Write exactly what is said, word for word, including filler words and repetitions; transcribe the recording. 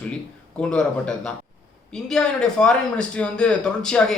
சொல்லி கொண்டு வரப்பட்டது தான். இந்தியாவினுடைய ஃபாரின் மினிஸ்ட்ரி வந்து தொடர்ச்சியாக.